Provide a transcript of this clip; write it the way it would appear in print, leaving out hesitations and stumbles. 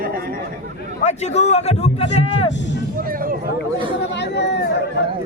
ওই চিকু, ওকে ঢুকতে দে।